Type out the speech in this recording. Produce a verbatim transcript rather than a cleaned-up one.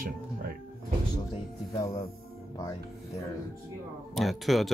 Right. So they develop by their Yeah, to.